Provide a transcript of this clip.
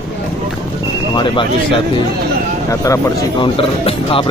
हमारे बाकी साथी यात्रा पर्ची काउंटर आप।